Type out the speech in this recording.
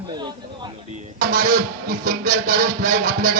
मारेल की सिंगल काढून स्ट्राईक आपल्या.